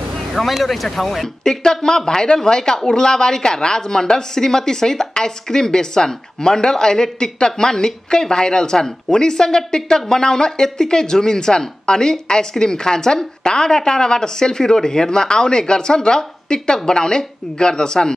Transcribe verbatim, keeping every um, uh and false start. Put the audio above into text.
रमाइलो रहेछ ठाउँ। टिकटकमा भाइरल भएका उर्लाबारीका राज मण्डल श्रीमती सहित आइसक्रिम बेच्छन्। मण्डल अहिले टिकटकमा निकै भाइरल छन्। उनीसँग टिकटक बनाउन यत्तिकै झुमिन्छन् अनि आइसक्रिम खान्छन्। टाढा टाढाबाट सेल्फी रोड हेर्न आउने गर्छन् र टिकटक बनाउने गर्दछन्।